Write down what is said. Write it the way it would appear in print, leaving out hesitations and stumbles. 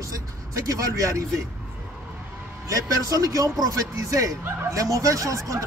Ce qui va lui arriver. Les personnes qui ont prophétisé les mauvaises choses contre